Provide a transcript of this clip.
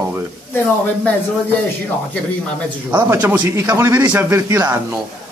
Le 9:30, le 10, no, anche prima, mezzogiorno. Allora facciamo così, i capoliveresi avvertiranno.